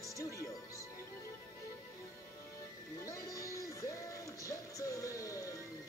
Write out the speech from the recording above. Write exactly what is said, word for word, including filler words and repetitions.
Studios. Ladies and gentlemen,